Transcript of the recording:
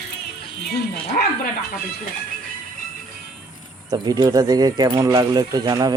একবারে ডাকাতি ছিল। তা ভিডিওটা দেখে কেমন লাগলো একটু জানাবেন।